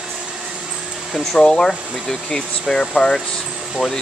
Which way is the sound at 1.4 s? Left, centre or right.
Centre.